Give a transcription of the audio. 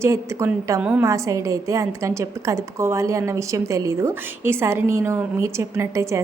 ఎత్తుకుంటాము మా సైడ్ అయితే, అందుకని చెప్పి కదుపుకోవాలి అన్న విషయం తెలీదు. ఈసారి నేను మీరు చెప్పినట్టే చేస్తాను.